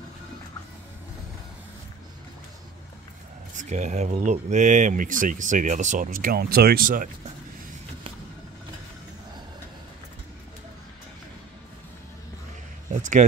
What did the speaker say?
Let's go have a look there, and you can see the other side was going too, so let's go